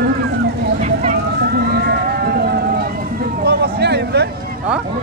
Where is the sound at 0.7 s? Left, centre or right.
Right.